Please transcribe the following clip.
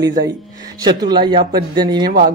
जाई. शत्रूला या पद्धतीने.